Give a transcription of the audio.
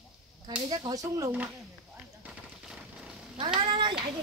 Cái này chắc khỏi súng luôn ạ. Đó đó đó, đó vậy.